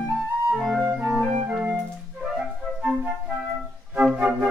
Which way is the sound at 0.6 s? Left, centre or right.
Centre.